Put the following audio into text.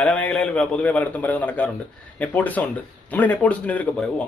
കലാമേഖലയിൽ പൊതുവെ പലയിടത്തും പലതും നടക്കാറുണ്ട്. നെപ്പോട്ടിസം ഉണ്ട്. നമ്മൾ നെപ്പോട്ടിസത്തിനെതിരൊക്കെ പറയും, ഓ.